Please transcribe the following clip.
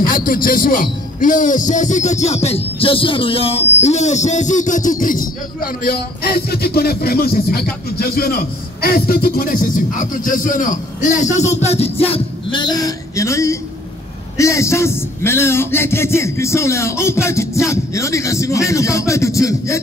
A tunwun Jesu a? Le Jésus que tu appelles, Jesu a nɔ ylɔ. Le Jésus que tu cries. Jesu a nɔ ylɔ. Est-ce que tu connais vraiment Jésus? A ka tunwun Jesu enɛ? Est-ce que tu connais Jésus? A tunwun Jesu enɛ? Les gens ont peur du diable. Mɛ lɛ ye nɔ yi. Les gens, Mɛ lɛ ɔ. Les chrétiens, Klisanwun lɛ ɔ. Ont peur du diable, Ye nɔ ɖi xɛsi nú mais n'ont pas peur de Dieu. Ye.